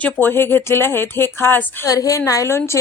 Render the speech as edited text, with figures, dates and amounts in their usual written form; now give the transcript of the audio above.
पोहे घेतलेले आहेत. हे खास तर हे नायलॉनचे.